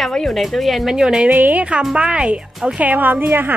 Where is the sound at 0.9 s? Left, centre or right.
Centre.